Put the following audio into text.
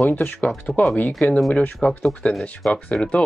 ポイント宿泊とかウィークエンド無料宿泊特典で宿泊すると、